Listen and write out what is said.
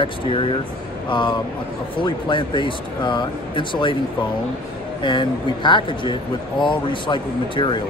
Exterior, a fully plant-based insulating foam, and we package it with all recycled material.